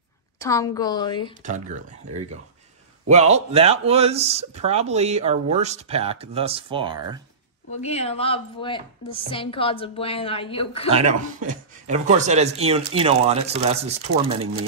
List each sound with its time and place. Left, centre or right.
0.4 s a woman's voice: centre
1.4 s speech: centre
7.7 s a woman's voice: centre
10.9 s speech: centre